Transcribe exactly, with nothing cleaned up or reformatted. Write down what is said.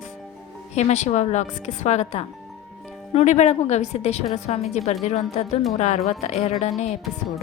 ಹೇಮಶಿವ ವ್ಲಾಗ್ಸ್ಗೆ ಸ್ವಾಗತ. ನುಡಿ ಬೆಳಗು ಗವಿಸಿದ್ದೇಶ್ವರ ಸ್ವಾಮೀಜಿ ಬರೆದಿರುವಂಥದ್ದು ನೂರ ಅರವತ್ತ ಎರಡನೇ ಎಪಿಸೋಡ್.